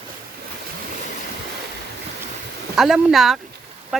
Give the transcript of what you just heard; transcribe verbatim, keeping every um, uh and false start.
Alam mo na, pag